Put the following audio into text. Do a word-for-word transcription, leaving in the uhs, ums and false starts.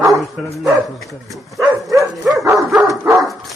Gösterebiliriz.